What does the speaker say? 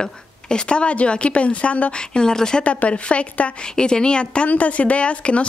Estaba yo aquí pensando en la receta perfecta y tenía tantas ideas que no